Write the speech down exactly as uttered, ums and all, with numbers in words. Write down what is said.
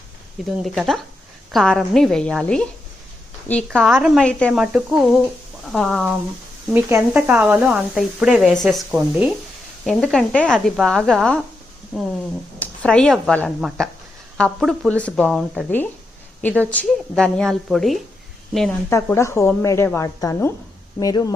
ఇది ఉంది కదా, కారంని వేయాలి. ఈ కారం అయితే మటుకు మీకు ఎంత కావాలో అంత ఇప్పుడే వేసేసుకోండి, ఎందుకంటే అది బాగా ఫ్రై అవ్వాలన్నమాట. అప్పుడు పులుసు బాగుంటుంది. ఇది వచ్చి ధనియాల పొడి. నేనంతా కూడా home May Day వాడతాను. మీరు.